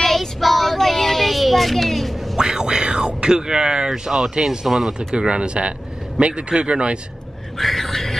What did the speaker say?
Baseball game. Cougars. Oh, Tane's the one with the cougar on his hat. Make the cougar noise.